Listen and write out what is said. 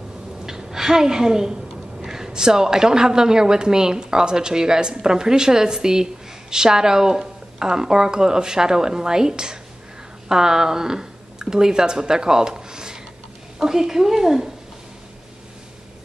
Hi, honey. So I don't have them here with me, or else I'd show you guys, but I'm pretty sure that's the Shadow, Oracle of Shadow and Light. I believe that's what they're called. Okay, come here then.